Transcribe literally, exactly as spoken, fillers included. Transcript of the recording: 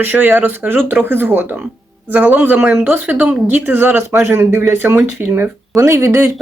Що я розкажу трохи згодом. Загалом, за моїм досвідом, діти зараз майже не дивляться мультфільмів. Вони віддають.